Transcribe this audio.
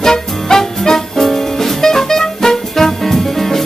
(no speech)